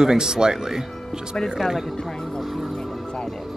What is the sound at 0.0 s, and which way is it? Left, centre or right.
Speech, right.